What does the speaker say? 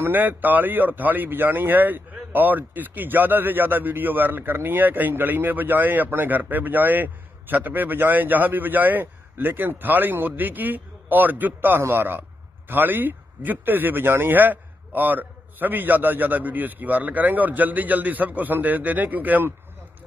हमने ताली और थाली बजानी है और इसकी ज्यादा से ज्यादा वीडियो वायरल करनी है। कहीं गली में बजाएं, अपने घर पे बजाएं, छत पे बजाएं, जहां भी बजाएं, लेकिन थाली मोदी की और जुत्ता हमारा। थाली जुत्ते से बजानी है और सभी ज्यादा से ज्यादा वीडियो इसकी वायरल करेंगे और जल्दी जल्दी सबको संदेश दे दें, क्योंकि हम।